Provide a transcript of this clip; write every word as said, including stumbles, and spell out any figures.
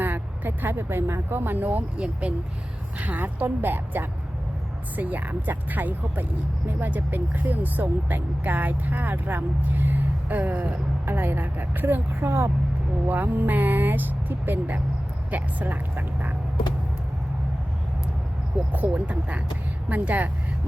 คล้ายๆไปไปมาก็มาโน้มเอียงเป็น หาต้นแบบจาก สยามจากไทยเข้าไปอีก ไม่ว่าจะเป็นเครื่องทรงแต่งกายท่ารำ เอ่ออะไรล่ะเครื่องครอบหัวแมสที่เป็นแบบแกะสลักต่างๆ หัวโขนต่างๆ มันจะ